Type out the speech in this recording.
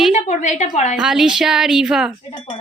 পড়বে, এটা পড়া। আলিশা, রিভা। এটা পড়া।